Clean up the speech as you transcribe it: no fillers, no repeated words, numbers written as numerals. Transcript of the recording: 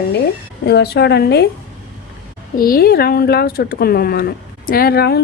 ఇదిగో చూడండి, ఈ రౌండ్ లాగా చుట్టుకుందాం మనం. నేను రౌండ్.